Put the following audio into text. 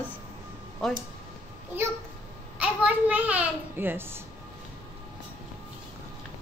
Oi. Look, I wash my hand. Yes.